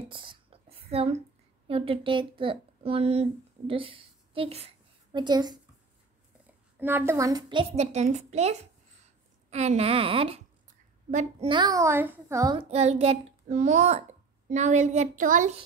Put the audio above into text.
So you have to take the 1, the 6, which is not the ones place, the tens place, and add. But now also you'll get more. Now you'll get 12.